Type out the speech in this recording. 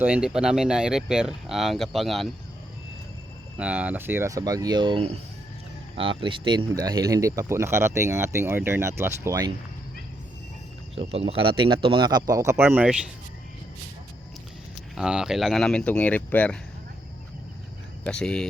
So hindi pa namin na i-repair ang gapangan na nasira sa bagyong Kristine dahil hindi pa po nakarating ang ating order na Atlas Twine. So pag makarating na to mga kapwa ko ka-farmers, kailangan namin itong i-repair kasi.